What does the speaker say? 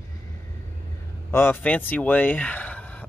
Fancy way.